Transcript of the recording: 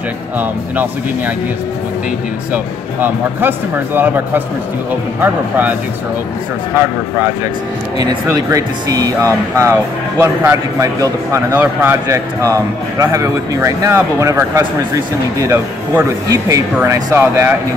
And also giving me ideas of what they do. So our customers, a lot of our customers do open hardware projects or open source hardware projects, and it's really great to see how one project might build upon another project. I don't have it with me right now, but one of our customers recently did a board with ePaper, and I saw that, and it